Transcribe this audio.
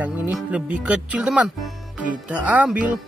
Yang ini lebih kecil teman. Kita ambil.